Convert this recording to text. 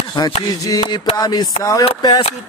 Antes de ir pra missão eu peço.